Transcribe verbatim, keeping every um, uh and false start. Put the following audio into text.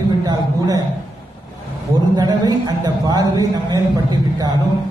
விட்டால் கூட, ஒரு தடவை அந்த பார்வை நம்மேல் பட்டு விட்டாலும்.